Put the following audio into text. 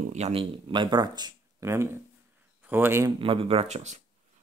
يعني ما يبردش، تمام؟ فهو إيه؟ ما بيبردش أصلا.